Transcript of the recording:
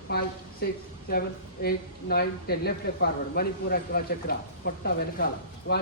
5, 6, 7, 8, 9, 10. Left leg forward. Manipura chakra, పొట్ట వెనకాల. 1.